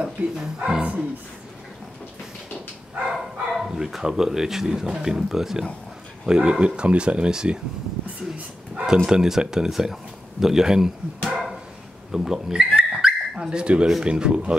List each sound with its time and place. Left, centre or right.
0.0 s speech: centre
3.1 s speech: centre
8.8 s speech: centre